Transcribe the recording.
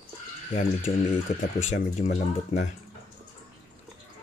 Yan, medyo umiikot na po siya, medyo malambot na.